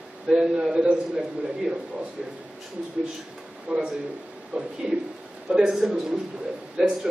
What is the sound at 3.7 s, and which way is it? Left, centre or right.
A man's voice, right.